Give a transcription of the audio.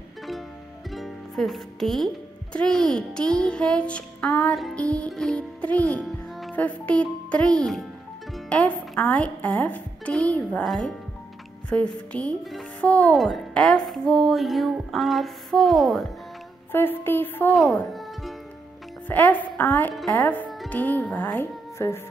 53. THREE 3, 53. FIFTY 54. FOUR 4, 54. FIFTY.